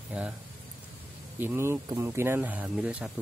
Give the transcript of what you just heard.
Ya, ini kemungkinan hamil 1